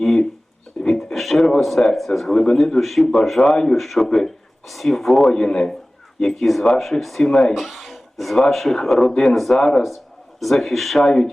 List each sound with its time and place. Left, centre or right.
0.8 s a sound: left
1.1 s a sound: centre
1.6 s speech: centre
2.3 s speech: centre
5.3 s a man's voice: centre
7.5 s speech: centre